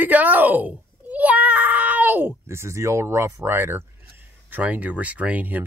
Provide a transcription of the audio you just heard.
We go. Wow! This is the old Roughrider trying to restrain him.